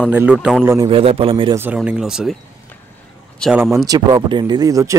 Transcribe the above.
Nellore టౌన్లోని Vedayapalem area సరౌండింగ్లో వస్తుంది. చాలా మంచి ప్రాపర్టీ అండి ఇది. ఇది వచ్చేసి.